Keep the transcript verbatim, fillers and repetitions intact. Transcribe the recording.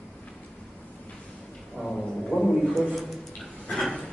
Uh, when we have